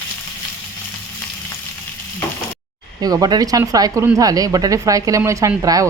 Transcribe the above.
हे बघा, बटाटे छान फ्राय करून झाले. बटाटे फ्राय केल्यामुळे छान ड्राय.